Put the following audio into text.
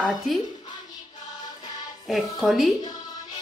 Eccoli.